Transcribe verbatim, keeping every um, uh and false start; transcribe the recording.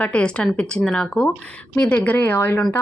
Taste అనిపించింది నాకు. మీ దగ్గర ఏ ఆయిల్ ఉంటే.